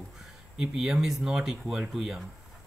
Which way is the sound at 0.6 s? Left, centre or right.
Centre.